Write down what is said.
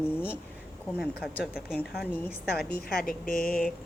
นี้ครูแหม่มขอจบแต่เพียงเท่านี้ สวัสดีค่ะเด็กๆ